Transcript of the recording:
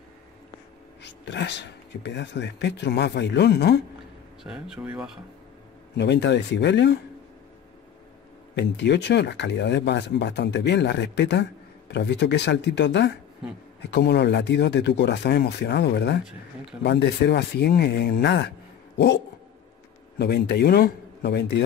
Ostras, qué pedazo de espectro más bailón, ¿no? Sí, sube y baja. 90 decibelios. 28, las calidades van bastante bien, las respeta. Pero ¿has visto qué saltitos da? Es como los latidos de tu corazón emocionado, ¿verdad? Sí, claro. Van de 0 a 100 en nada. ¡Oh! 91, 92.